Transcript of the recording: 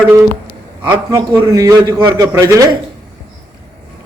ఆత్మకూరు నియోజకవర్గ ప్రజలే.